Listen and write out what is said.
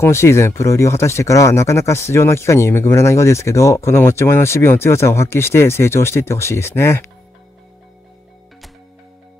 今シーズンプロ入りを果たしてからなかなか出場の機会に恵まれないようですけど、この持ち前の守備の強さを発揮して成長していってほしいですね。